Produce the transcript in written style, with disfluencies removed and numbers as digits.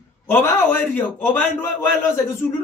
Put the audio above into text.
O vaa o area, o vaa ndũ waĩlosa kĩsululu.